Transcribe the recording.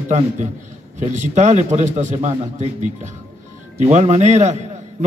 Importante felicitarle por esta semana técnica. De igual manera,